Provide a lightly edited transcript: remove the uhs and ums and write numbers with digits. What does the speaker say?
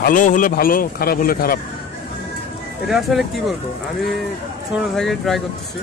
ভালো হলে ভালো, খারাপ হলে খারাপ। এটা আসলে কি বলবো, আমি ছোট থেকে ট্রাই করতেছি।